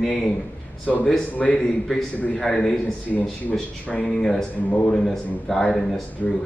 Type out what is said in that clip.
Name. So this lady basically had an agency and she was training us and molding us and guiding us through.